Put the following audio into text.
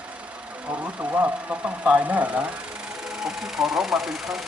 พอรู้ตัวว่าเขาต้องตายแน่แล้ว ผมจึงขอร้องมาเป็นครั้ง